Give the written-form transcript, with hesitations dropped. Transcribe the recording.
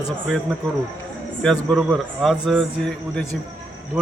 प्रयत्न करू. त्याचबरोबर आज जी उद्याची 2.